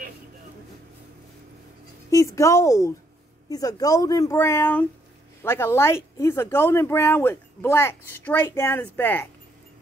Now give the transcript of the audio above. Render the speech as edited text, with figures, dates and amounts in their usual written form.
He's gold. He's a golden brown, like a light, he's a golden brown with black straight down his back.